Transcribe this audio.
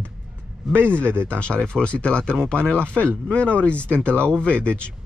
Benzile de detanșare folosite la termopane la fel, nu erau rezistente la UV, deci